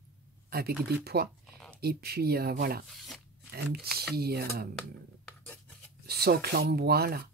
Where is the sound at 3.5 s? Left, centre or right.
Right.